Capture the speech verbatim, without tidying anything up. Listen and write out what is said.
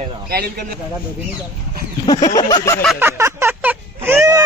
Edit.